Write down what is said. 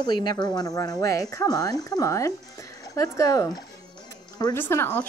Really never want to run away. Come on, come on. Let's go. We're just going to all